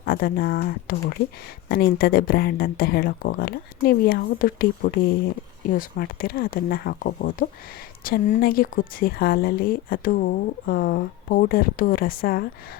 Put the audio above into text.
ಅದನ್ನು ತೊಗೊಳ್ಳಿ. ನಾನು ಇಂಥದ್ದೇ ಬ್ರ್ಯಾಂಡ್ ಅಂತ ಹೇಳೋಕ್ಕೋಗಲ್ಲ. ನೀವು ಯಾವುದು ಟೀ ಪುಡಿ ಯೂಸ್ ಮಾಡ್ತೀರ ಅದನ್ನು ಹಾಕ್ಕೋಬೋದು. ಚೆನ್ನಾಗಿ ಕುದಿಸಿ ಹಾಲಲ್ಲಿ ಅದು ಪೌಡರ್ದು ರಸ.